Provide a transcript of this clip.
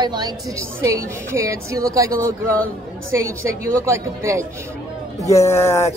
Line to Sage Chantz, you look like a little girl, and Sage said, you look like a bitch. Yeah.